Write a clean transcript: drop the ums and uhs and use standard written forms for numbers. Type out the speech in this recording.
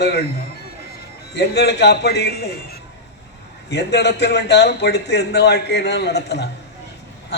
வேண்டும். எங்களுக்கு அப்படி இல்லை. எந்த இடத்தில் வேண்டாலும் படுத்து எந்த வாழ்க்கையினாலும் நடத்தலாம்.